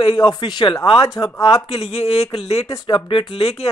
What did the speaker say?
Official. आज हम आपके लिए एक लेटेस्ट अपडेट लेके।